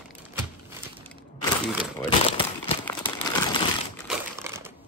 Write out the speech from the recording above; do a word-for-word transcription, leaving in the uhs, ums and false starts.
Even order.